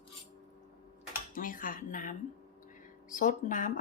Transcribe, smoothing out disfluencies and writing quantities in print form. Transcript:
นี่ค่ะ น้ำ ซดน้ำ